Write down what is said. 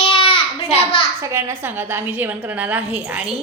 सगळ्यांना सांगा, आता आम्ही जेवण करणार आहे आणि.